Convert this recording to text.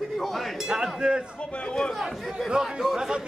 Hey, Addis. Logisch, hij gaat.